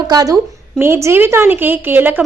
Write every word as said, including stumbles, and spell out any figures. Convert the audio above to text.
కాదు, మీ జీవితానికి కీలకం.